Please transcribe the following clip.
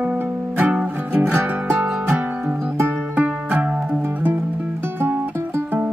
(no speech)